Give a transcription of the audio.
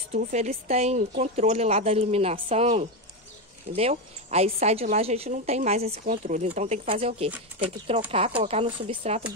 Estufa, eles têm controle lá da iluminação, entendeu? Aí sai de lá, a gente não tem mais esse controle. Então tem que fazer o quê? Tem que trocar, colocar no substrato.